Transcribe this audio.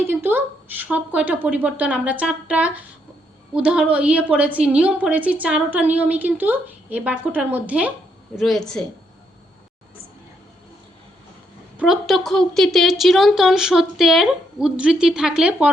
কিন্তু সব কয়টা পরিবর্তন, আমরা চারটা উদাহরণ পড়েছি, নিয়ম পড়েছি, চারোটা নিয়মই কিন্তু এই বাক্যটার মধ্যে রয়েছে। প্রত্যক্ষ উক্তিতে চিরন্তন সত্যের উদ্ধৃতি থাকলে।